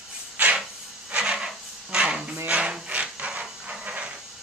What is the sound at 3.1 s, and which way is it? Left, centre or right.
Steam, right.